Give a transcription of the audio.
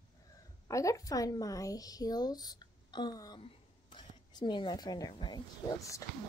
I gotta find my heels. Because me and my friend are wearing heels tomorrow.